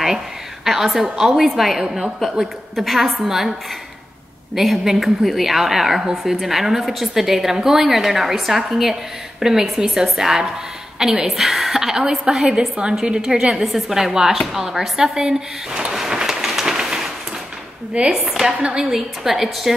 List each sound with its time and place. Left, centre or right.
0.7 s a woman's voice: centre
1.9 s a woman's voice: centre
2.7 s a woman's voice: centre
4.6 s a woman's voice: centre
12.4 s a woman's voice: right
16.6 s a sound: centre
17.9 s a woman's voice: right
18.8 s a woman's voice: centre